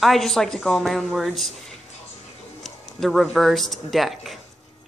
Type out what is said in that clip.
I just like to call my own words the reversed deck.